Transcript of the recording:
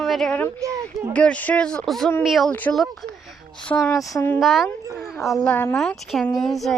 Veriyorum. Görüşürüz, uzun bir yolculuk sonrasından. Allah'a emanet. Kendinize.